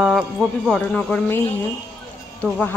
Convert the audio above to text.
वो भी बड़नगर में ही है। तो वहाँ।